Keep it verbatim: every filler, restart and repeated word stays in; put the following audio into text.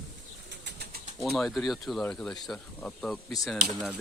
on aydır yatıyorlar arkadaşlar. Hatta bir senedir neredeyse.